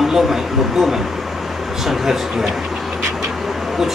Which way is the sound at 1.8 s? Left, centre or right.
Centre.